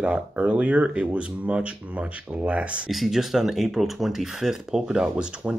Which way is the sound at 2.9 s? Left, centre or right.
Centre.